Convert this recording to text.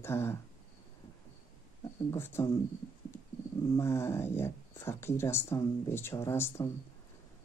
گفتم ما یک فقیر هستم، بیچاره هستم.